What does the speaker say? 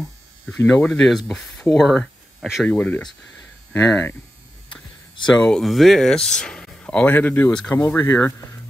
if you know what it is before I show you what it is. All right. So this, all I had to do is come over here.